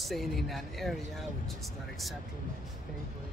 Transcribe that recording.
Staying in an area which is not exactly my favorite.